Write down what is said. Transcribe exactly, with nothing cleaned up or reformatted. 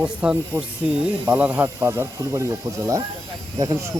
অবস্থান করছি বালারহাট বাজার, ফুলবাড়ী উপজেলা। দেখেন।